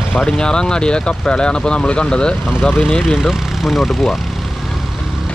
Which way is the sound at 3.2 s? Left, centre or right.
Centre.